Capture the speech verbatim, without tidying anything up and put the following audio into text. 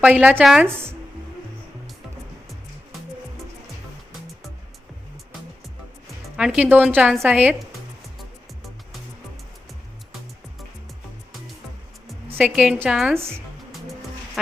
पहिला चान्स. आणखी दोन चान्स आहेत. Second chance.